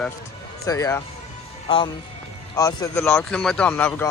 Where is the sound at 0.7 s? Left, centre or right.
Centre.